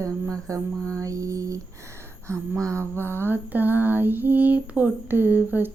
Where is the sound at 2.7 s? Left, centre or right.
Right.